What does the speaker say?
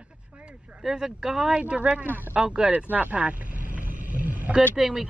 Fire truck. There's a guy directing. Oh, good, it's not packed. Good thing we